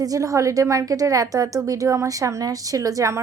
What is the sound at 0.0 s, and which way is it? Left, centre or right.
A woman's voice, right.